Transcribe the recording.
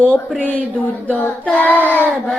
Прийдуть до тебе.